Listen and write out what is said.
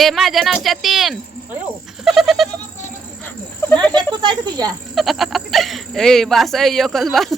ए, माझ्या नावच्या तीन. अयो. नाही, कुचायचं तुझ्या. ए बास, एकच बास.